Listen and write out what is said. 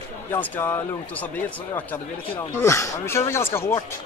Ganska lugnt och stabilt så ökade vi lite grann. Ja, vi körde väl ganska hårt.